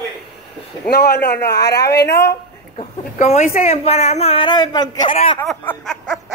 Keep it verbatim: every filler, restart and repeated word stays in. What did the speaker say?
No, no, no, árabe no. Como dicen en Panamá, árabe para el carajo.